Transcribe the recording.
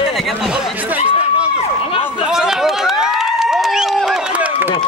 Жок.